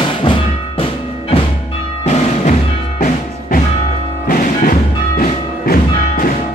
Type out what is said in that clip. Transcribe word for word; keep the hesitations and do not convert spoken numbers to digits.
(no speech)